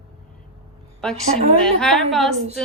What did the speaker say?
Bak şimdi Öyle her kaydırıyorsun.